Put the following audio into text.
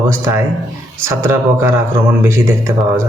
অবস্থায় ছাত্রা পোকার আক্রমণ বেশি দেখতে পাওয়া যায়।